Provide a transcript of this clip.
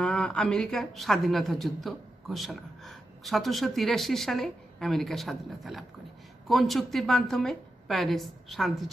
আমেরিকার স্বাধীনতা যুদ্ধ ঘোষণা। 1783 সালে আমেরিকা স্বাধীনতা লাভ করে। কোন চুক্তির মাধ্যমে? প্যারিস শান্তি।